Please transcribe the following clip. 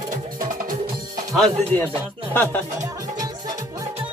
हंस दीजिए यहाँ पे।